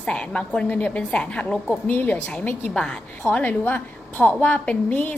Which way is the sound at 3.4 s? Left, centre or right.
Left.